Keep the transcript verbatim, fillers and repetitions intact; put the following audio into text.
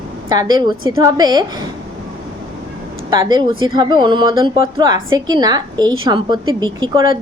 তাদের উচিত হবে তাদের উচিত হবে অনুমোদনপত্র আছে কি না এই সম্পত্তি বিক্রি করার।